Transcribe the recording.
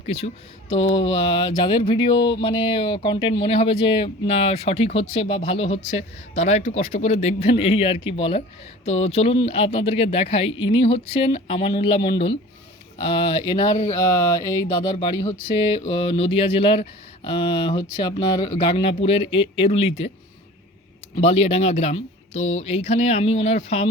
কিছু। তো যাদের ভিডিও মানে কন্টেন্ট মনে হবে যে না সঠিক হচ্ছে বা ভালো হচ্ছে, তারা একটু কষ্ট করে দেখবেন, এই আর কি বলার। তো চলুন আপনাদেরকে দেখাই। ইনি হচ্ছেন আমানুল্লাহ মণ্ডল। এনার এই দাদার বাড়ি হচ্ছে নদিয়া জেলার হচ্ছে আপনার গাংনাপুরের এরুলিতে, বালিয়াডাঙ্গা গ্রাম। তো এইখানে আমি ওনার ফার্ম।